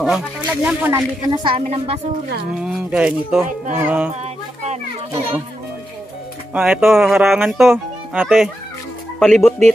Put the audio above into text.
Katulad lang po, nandito na sa amin ang basura. Gaya nito. Oo. Ah, ito, harangan to. Ate, palibot dito.